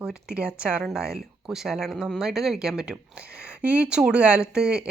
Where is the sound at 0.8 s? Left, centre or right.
Centre.